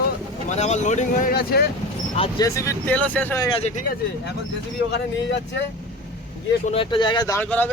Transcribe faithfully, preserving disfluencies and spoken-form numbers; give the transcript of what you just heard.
মানে আমার লোডিং হয়ে গেছে আর জেসিবির তেলও শেষ হয়ে গেছে, ঠিক আছে। এখন জেসিবি ওখানে নিয়ে যাচ্ছে, গিয়ে কোনো একটা জায়গায় দাঁড় করাবে।